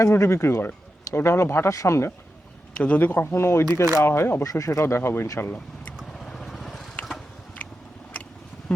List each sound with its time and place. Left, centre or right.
0.0 s speech: left
1.7 s speech: left
2.7 s speech: left
3.2 s speech: left
4.4 s speech: left
6.1 s vehicle: centre